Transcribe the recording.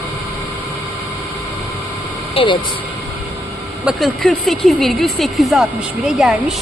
Evet. Bakın 48,861'e gelmiş.